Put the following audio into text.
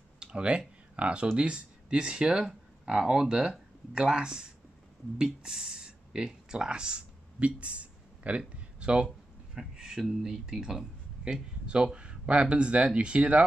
Okay, so this here are all the glass beads. Okay, glass beads. Got it? So fractionating column. Okay, so what happens is that you heat it up.